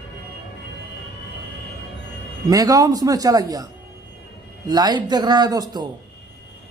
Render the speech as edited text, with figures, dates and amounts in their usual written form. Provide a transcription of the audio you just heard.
Mega ohms में चला गया। लाइव देख रहा है दोस्तों।